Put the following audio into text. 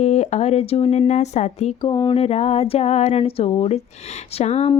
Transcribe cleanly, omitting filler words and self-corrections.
અર્જુનના સાથી કોણ? રાજા રણછોડ. શ્યામ.